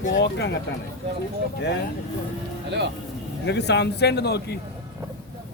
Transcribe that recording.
പോക്കങ്ങട്ടാണ്. Hello, നിങ്ങൾക്ക് സംശയം ഉണ്ട് നോക്കി.